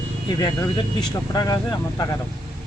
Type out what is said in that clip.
এই ব্যাগটার ভিতরে 20 লক্ষ টাকা আছে, আমার টাকা দাও।